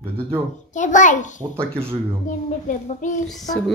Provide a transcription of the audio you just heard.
Дядя. Вот так и живем. Все.